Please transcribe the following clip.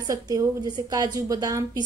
सकते हो, जैसे काजू, बादाम।